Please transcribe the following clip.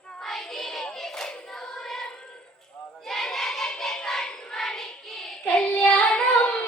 കല്യാണം.